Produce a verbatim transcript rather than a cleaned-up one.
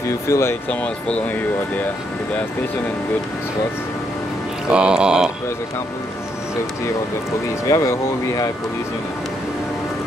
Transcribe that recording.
You feel like someone's following you or they are, they are stationed in good spots. So Oh. There's a campus safety or the police. We have a whole Lehigh police unit.